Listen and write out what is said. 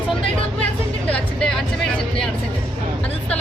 സ്വന്തമായിട്ട് നമുക്ക് വേറെ സെന്റ് ഉണ്ട്. അച്ഛൻ മേടിച്ചിട്ടുണ്ട് ഞങ്ങളുടെ സെന്റ്. അത് സ്ഥലം.